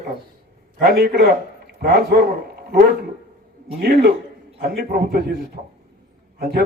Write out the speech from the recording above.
కానీ ఇక్కడ ట్రాన్స్ఫార్మర్, రోడ్లు, నీళ్లు అన్ని ప్రభుత్వం చేసిస్తాం. అంచేత.